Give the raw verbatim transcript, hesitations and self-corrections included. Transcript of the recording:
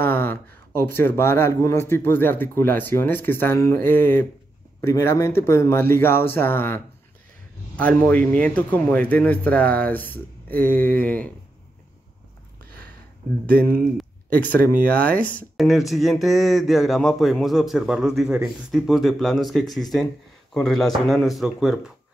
A observar algunos tipos de articulaciones que están eh, primeramente pues más ligados a, al movimiento, como es de nuestras eh, de extremidades. En el siguiente diagrama podemos observar los diferentes tipos de planos que existen con relación a nuestro cuerpo.